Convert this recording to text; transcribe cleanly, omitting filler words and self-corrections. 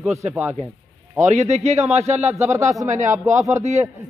गोश्त से पाक हैं। और ये देखिएगा माशाल्लाह ज़बरदस्त मैंने आपको ऑफर दी है।